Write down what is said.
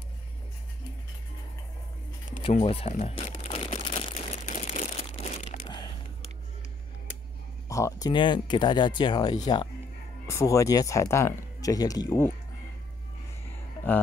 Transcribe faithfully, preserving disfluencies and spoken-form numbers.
中国产的。好，今天给大家介绍一下复活节彩蛋这些礼物。呃。